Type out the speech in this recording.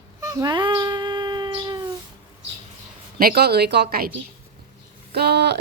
ว้าว ไหนกอเอ๋ยกอไก่ที่ กอเ